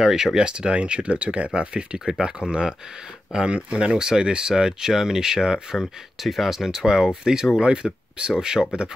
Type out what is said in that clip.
Charity shop yesterday and should look to get about 50 quid back on that. And then also this Germany shirt from 2012. These are all over the sort of shop, but the